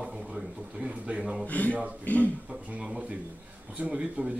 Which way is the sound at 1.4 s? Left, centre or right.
Left.